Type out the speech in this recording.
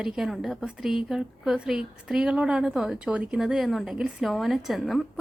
സംസാരിക്കാനുണ്ട്. അപ്പോൾ സ്ത്രീകളോടാണ് ചോദിക്കുന്നത് എന്നുണ്ടെങ്കിൽ സ്ലോനച്ചെന്നും.